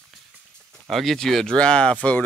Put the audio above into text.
I'll get you a dry photo.